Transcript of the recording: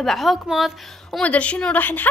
تبع Hawk Moth وما أدري شنو. راح.